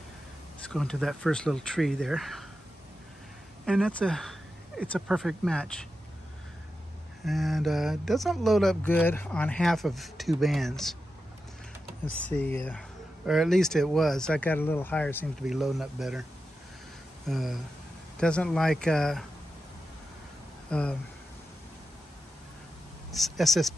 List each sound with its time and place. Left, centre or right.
0.7 s speech: centre
3.6 s speech: centre
7.2 s speech: centre
12.1 s speech: centre
17.3 s speech: centre
20.7 s speech: centre
23.1 s speech: centre